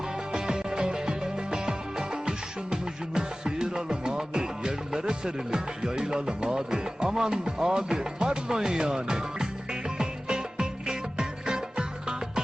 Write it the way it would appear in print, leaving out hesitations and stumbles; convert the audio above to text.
Tut şunun ucunu sıyıralım abi, yerlere serilip yayılalım abi. Aman abi pardon yani.